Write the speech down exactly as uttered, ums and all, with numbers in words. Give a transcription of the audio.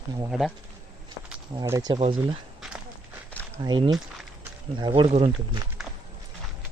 वाडा, वाड्याच्या बाजूला आईने लागवड करून ठेवली.